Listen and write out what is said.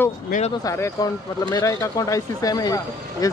तो मेरा तो सारे अकाउंट, मतलब मेरा एक अकाउंट ICICI में, एक।